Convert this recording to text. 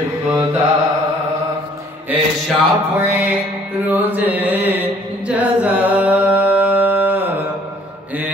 खुदा, ए शाफ़े रोज़े जज़ा।